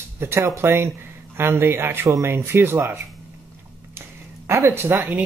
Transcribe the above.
the tailplane and the actual main fuselage. Added to that, you need